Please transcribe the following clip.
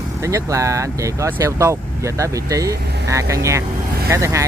Thứ nhất là anh chị có xe ô tô về tới vị trí căn nhà. Cái thứ hai.